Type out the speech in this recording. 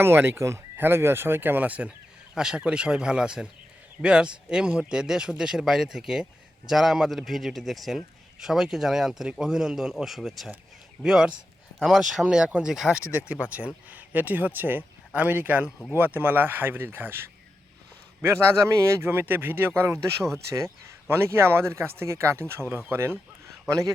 আসসালামু আলাইকুম। Hello viewers, সবাই কেমন আছেন? আশা করি সবাই ভালো আছেন। ভিউয়ার্স, এই মুহূর্তে দেশ ও দেশের বাইরে থেকে যারা আমাদের ভিডিওটি দেখছেন সবাইকে জানাই আন্তরিক অভিনন্দন ও শুভেচ্ছা। ভিউয়ার্স, আমার সামনে এখন যে ঘাসটি দেখতে পাচ্ছেন এটি হচ্ছে American Guatemala hybrid ঘাস। ভিউয়ার্স, আজ আমি এই জমিতে ভিডিও করার উদ্দেশ্য হচ্ছে, অনেকেই আমাদের কাছ থেকে কাটিং সংগ্রহ করেন, অনেকে।